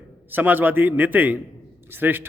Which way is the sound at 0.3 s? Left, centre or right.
Right.